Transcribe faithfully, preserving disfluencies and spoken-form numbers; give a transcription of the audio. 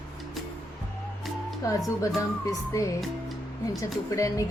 काजू, बदाम, पिस्ते यांच्या तुकड्यांनी.